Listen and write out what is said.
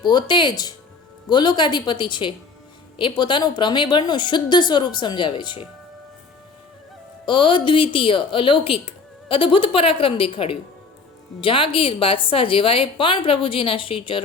પોતે જ ગોલોકાધિપતિ છે એ પોતાનું પ્રમેયબળનું શુદ્ધ સ્વરૂપ સમજાવે છે. અદ્વિતીય, અલૌકિક, અદ્ભુત પરાક્રમ દેખાડ્યું. જહાંગીર બાદશાહ જેવાએ પણ પ્રભુજીના શ્રી ચરણ.